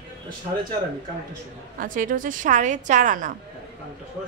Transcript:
4.5 আনি কানটা সহ। আচ্ছা, এটা হচ্ছে 4.5 আনা। হ্যাঁ, কানটা সহ।